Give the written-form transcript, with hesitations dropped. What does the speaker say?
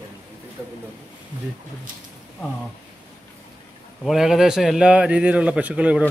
അപ്പോൾ ഏകദേശം എല്ലാ രീതിയിലുള്ള പശുക്കളും ഇവിടെ.